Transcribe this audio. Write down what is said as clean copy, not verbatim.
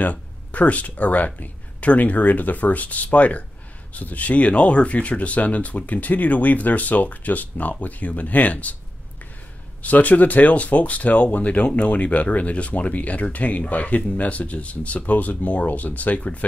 Cursed Arachne, turning her into the first spider, so that she and all her future descendants would continue to weave their silk, just not with human hands. Such are the tales folks tell when they don't know any better and they just want to be entertained by hidden messages and supposed morals and sacred